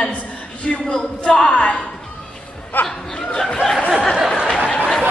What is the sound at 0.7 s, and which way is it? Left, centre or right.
Speech, centre.